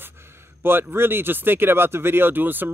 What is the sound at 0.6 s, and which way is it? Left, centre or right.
Speech, right.